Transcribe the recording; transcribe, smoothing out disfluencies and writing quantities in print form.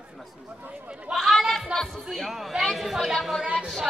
Wa Alex na Suzy. Thank you for your correction.